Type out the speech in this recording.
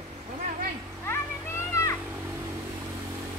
Mamá, ven. ¡Mami, mira!